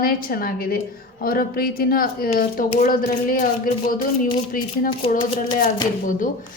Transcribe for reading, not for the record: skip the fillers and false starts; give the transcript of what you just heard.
ಚೆನ್ನಾಗಿದೆ. ಅವರ ಪ್ರೀತಿನ ತಗೊಳ್ಳೋದ್ರಲ್ಲಿ ಆಗಿರ್ಬೋದು, ನೀವು ಪ್ರೀತಿನ ಕೊಡೋದ್ರಲ್ಲೇ ಆಗಿರ್ಬೋದು.